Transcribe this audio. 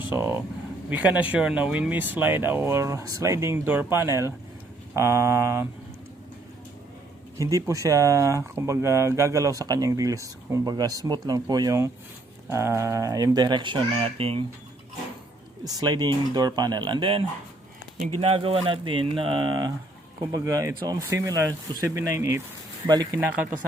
So we can assure na when we slide our sliding door panel, hindi po siya kumbaga gagalaw sa kanyang release. Kumbaga smooth lang po yung direction ng ating sliding door panel. And then yung ginagawa natin, kumbaga it's almost similar to 798, balik kinakaltasan.